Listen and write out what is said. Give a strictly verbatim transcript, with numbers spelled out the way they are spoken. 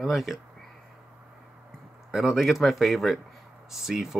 I like it. I don't think it's my favorite C four.